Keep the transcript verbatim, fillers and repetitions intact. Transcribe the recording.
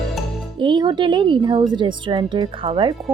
এই হোটেলের ইনহাউস রেস্টুরেন্টের খাবার খুব।